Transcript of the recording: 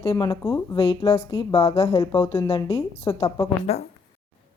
అయితే మనకు వెయిట్ లాస్కి బాగా హెల్ప్ అవుతుందండి. సో తప్పకుండా.